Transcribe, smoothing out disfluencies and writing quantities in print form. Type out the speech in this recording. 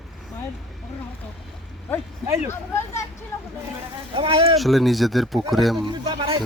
আসলে নিজেদের পুকুরে।